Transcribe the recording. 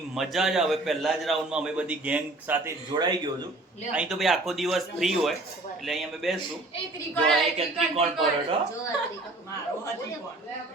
મજા જ આવે. પહેલા જ રાઉન્ડમાં અમે બધી ગેંગ સાથે જોડાઈ ગયો છું. અહીં તો ભાઈ આખો દિવસ ફ્રી હોય એટલે અહીં અમે બેસું. જો અહીં કે ત્રિકોણ પરોઠો. જો આ ત્રિકોણ.